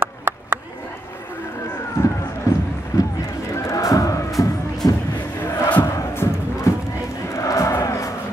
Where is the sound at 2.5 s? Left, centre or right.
Left.